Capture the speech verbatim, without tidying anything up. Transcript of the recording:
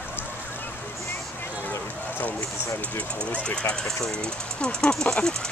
So that we tell them we decided to do holistic aqua training.